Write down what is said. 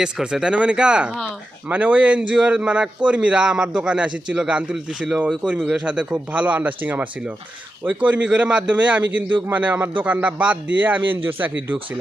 Case করছে, তাই না মনিকা? হ্যাঁ। মানে ওই এনজিওর মানে কর্মীরা আমার দোকানে আসিছিল, গান তুলতেছিল, ওই কর্মীগুলোর সাথে খুব ভালো আন্ডারস্ট্যান্ডিং আমার ছিল। ওই কর্মীগুলোর মাধ্যমে আমি কিন্তু মানে আমার দোকানটা বাদ দিয়ে আমি এনজিওর চাকরি ঢুকছিলাম।